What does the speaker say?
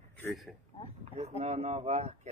¿Qué dice? No va.